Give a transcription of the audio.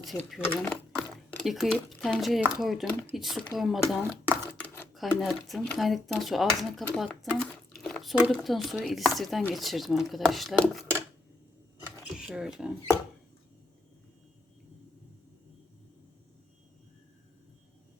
Yapıyorum. Yıkayıp tencereye koydum. Hiç su koymadan kaynattım. Kaynadıktan sonra ağzını kapattım. Soğuduktan sonra ilistirden geçirdim arkadaşlar. Şöyle.